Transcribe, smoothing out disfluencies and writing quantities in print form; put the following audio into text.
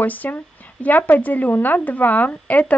8 я поделю на 2, это